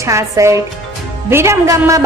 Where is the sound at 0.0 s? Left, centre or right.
Centre.